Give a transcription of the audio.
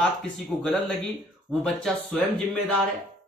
बात किसी को गलत लगी वो बच्चा स्वयं जिम्मेदार है।